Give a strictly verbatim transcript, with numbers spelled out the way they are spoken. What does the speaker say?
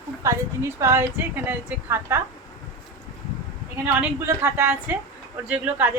খুব কাজের জিনিস পাওয়া হয়েছে। এখানে হচ্ছে খাতা, এখানে অনেকগুলো খাতা আছে ওর যেগুলো কাজে।